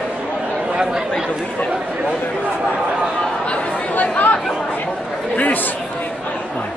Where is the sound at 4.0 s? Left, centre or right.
Left.